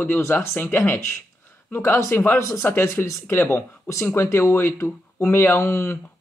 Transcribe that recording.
Poder usar sem internet. No caso, tem vários satélites que ele é bom. O 58, o 61,